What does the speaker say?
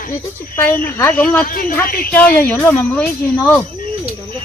Nws twb tsis pais no, hav zoov mas txij nthab tij tsawg, yog yuav luaj mas mus luaj ib zaug no.